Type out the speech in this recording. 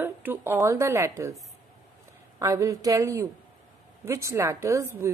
To all the letters. I will tell you which letters we